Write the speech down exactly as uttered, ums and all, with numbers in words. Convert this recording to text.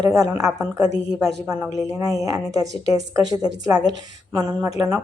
घालून आपण कधी ही भाजी बनवलेली नाही आहे आणि त्याची टेस्ट कशी तरीच लागेल, म्हणून म्हटलं ना.